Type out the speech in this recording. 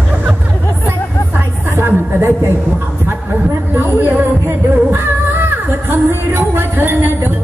สั้น สั้นแต่ได้ใจความชัดไหม แวบเดียวแค่ดู ก็ทำให้รู้ว่าเธอน่ะโด